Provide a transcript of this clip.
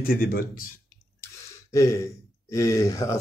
Mettez des bottes. Et à.